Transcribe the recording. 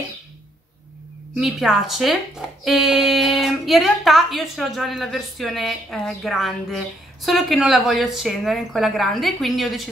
Mi piace e in realtà io ce l'ho già nella versione grande, solo che non la voglio accendere in quella grande, quindi ho deciso.